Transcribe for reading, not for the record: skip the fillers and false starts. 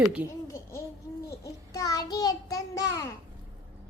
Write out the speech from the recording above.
താടി എത്തണ്ടേ?